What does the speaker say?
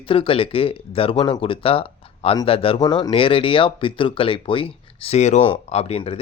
பித்ருக்களுக்கு தர்ப்பணம் கொடுத்தா அந்த தர்ப்பணம் நேரடியாக பித்ருக்களை போய் சேரும் அப்படின்றது.